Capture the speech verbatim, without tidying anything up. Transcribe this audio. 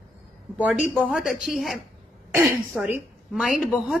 Body बहुत अच्छी है, सॉरी, माइंड बहुत।